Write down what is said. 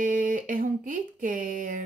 Es un kit que